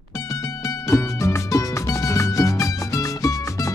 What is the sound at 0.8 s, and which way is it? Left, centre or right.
Music, left.